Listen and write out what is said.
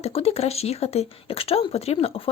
Куди краще їхати, якщо вам потрібно оформити.